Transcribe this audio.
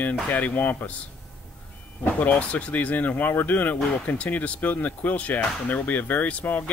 In cattywampus. We'll put all 6 of these in, and while we're doing it, we will continue to split in the quill shaft, and there will be a very small